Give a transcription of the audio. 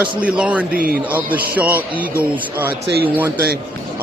Wesley Laurendine of the Shaw Eagles. I tell you one thing.